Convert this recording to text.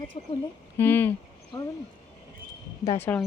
ಹ್ಞೂ, ದಾಸಾಳ.